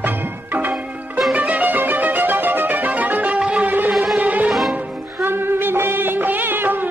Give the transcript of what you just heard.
हम मिलेंगे।